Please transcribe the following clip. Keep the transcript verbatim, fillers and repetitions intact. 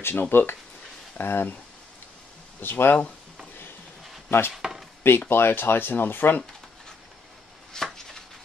Original book um, as well. Nice big Biotitan on the front.